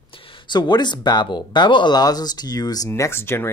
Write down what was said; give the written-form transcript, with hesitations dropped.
So what is Babel? Babel allows us to use next generation.